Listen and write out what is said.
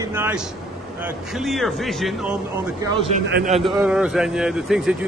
Nice, clear vision on the cows and the udders and the things that you